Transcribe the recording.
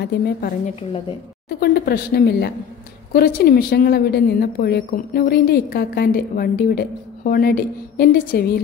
ആദ്യമേ പറഞ്ഞിട്ടുള്ളത്. അതുകൊണ്ട് പ്രശ്നമില്ല. കുറച്ചു നിമിഷങ്ങളവിടെ നിന്നപ്പോഴേക്കും നൗറീന്റെ ഇക്കാക്കാന്റെ വണ്ടിയുടെ ഹോണടി എന്റെ ചെവിയിൽ.